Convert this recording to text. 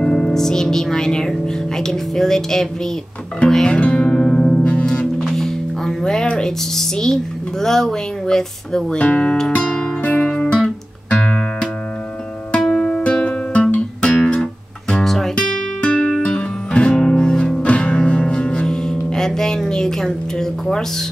C and D minor. I can feel it everywhere. On where it's C, blowing with the wind. Sorry. And then you come to the chorus.